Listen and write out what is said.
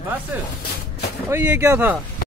बस। और ये क्या था?